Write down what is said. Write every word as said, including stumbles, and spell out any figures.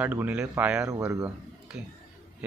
गुणिले पाय आर वर्ग. ओके.